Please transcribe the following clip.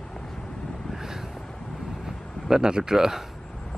Rất là rực rỡ.